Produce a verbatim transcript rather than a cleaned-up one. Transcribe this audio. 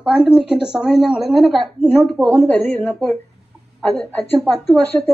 പാൻഡമിക്കിന്റെ സമയം ഞങ്ങൾ എങ്ങനെ മുന്നോട്ട് പോകുമെന്ന് കരുതിയിരുന്നപ്പോൾ അത് അച്ഛൻ പത്ത് വർഷത്തെ.